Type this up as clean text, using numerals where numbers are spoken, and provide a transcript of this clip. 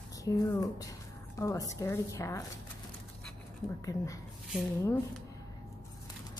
Cute. Oh, a scaredy cat looking thing.